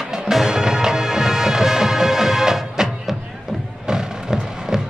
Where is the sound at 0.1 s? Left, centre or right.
Centre.